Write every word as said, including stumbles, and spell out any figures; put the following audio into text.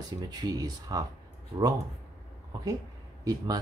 Symmetry is half. Wrong. Okay, it must.